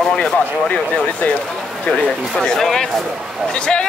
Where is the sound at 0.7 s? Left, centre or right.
Left.